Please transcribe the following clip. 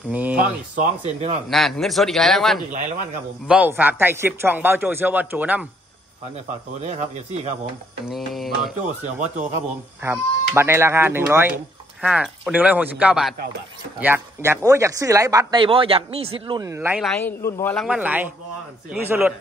นี่ ทองอีก 2 เส้นพี่น้อง นั่น เงินสดอีกหลายรางวัล เงินสดอีกหลายรางวัลครับผม เว้าฝากท้ายคลิปช่องบ่าวโจเสี่ยวบอสโจนำ ฝากเนื้อฝากตัวด้วยครับ เอฟซีครับผม นี่ บ่าวโจเสี่ยวบอสโจครับผม ครับ บัตรในราคา 169 บาท 9 บาท อยาก โอ้ย อยากซื้อหลายบัตรได้บ่ อยากมีสิทธิ์ลุ้นหลายๆ ลุ้นเพราะรางวัลหลาย มีส่วนลด